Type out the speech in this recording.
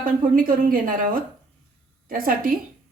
आपण फोडणी करून घेणार आहोत. त्यासाठी.